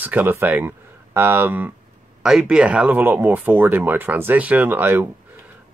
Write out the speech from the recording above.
Kind of thing. I'd be a hell of a lot more forward in my transition.